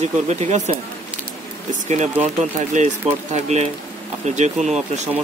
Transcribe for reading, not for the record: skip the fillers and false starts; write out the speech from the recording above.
করবে, ঠিক আছে। স্কিনে ব্রণ থাকলে, স্পট থাকলে, আপনি যে কোনো আপনার সমস্যা।